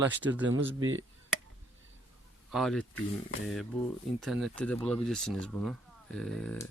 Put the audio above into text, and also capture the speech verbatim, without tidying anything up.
Ağırlaştırdığımız bir alet diyeyim. E, bu internette de bulabilirsiniz bunu. E,